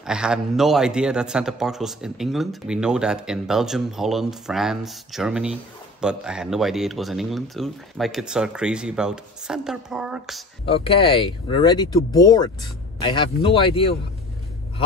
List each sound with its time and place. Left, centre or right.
0.0 s a man's voice: centre
10.6 s speech: centre